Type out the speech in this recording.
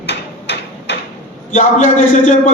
की आपल्या देशाचे.